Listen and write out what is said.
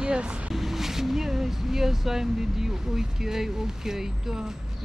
Yes, I'm with you. Okay, да.